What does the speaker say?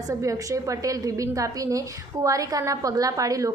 ધારાસભ્ય અક્ષય પટેલ રિબિન કાપીને કુંવારિકાના પગલાં પાડી.